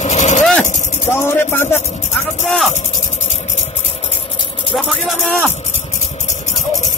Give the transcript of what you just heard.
Bang Urip mantap. Angkat, bro. Berapa kilo, bro?